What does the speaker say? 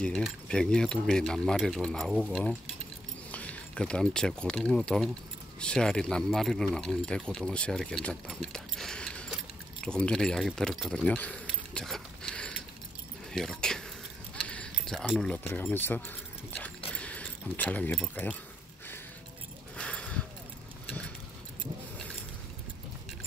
뱅에돔이 낱마리로 나오고, 그 다음 제 고등어도 새알이 낱마리로 나오는데 고등어 새알이 괜찮답니다. 조금 전에 이야기 들었거든요. 제가 이렇게 자, 안으로 들어가면서 자, 한번 촬영해 볼까요?